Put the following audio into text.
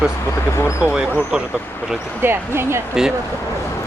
Щось бо таке поверхове, як гуртожиток вважайте. Де? Ні, ні, то Ні? було.